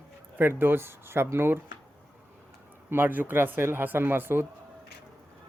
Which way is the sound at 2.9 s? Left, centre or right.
Right.